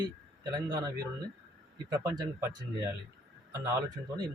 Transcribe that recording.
తెలంగాణ వీరుల్ని ఈ ప్రపంచానికి పరిచయం చేయాలి అన్న ఆలోచనతో.